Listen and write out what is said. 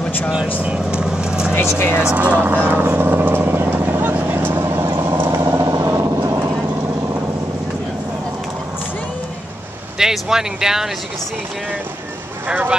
Turbocharged HKS blow-off valve. Day's winding down, as you can see here. Everybody.